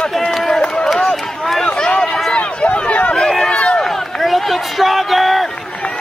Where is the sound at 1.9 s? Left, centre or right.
Left.